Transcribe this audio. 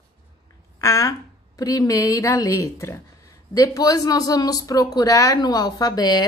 A primeira letra. Depois, nós vamos procurar no alfabeto.